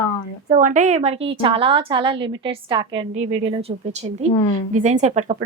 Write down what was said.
So అంటే మనకి చాలా చాలా లిమిటెడ్ స్టాక్ అండి వీడియోలో చూపించింది. డిజైన్స్ ఎప్పటికప్పుడు.